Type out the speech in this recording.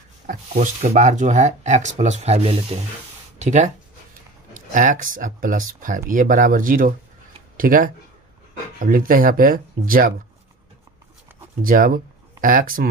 कोष्ठ के बाहर जो है x plus 5 ले लेते हैं, ठीक है, x plus 5 ये बराबर 0, ठीक है। अब लिखते हैं यहाँ पे जब x।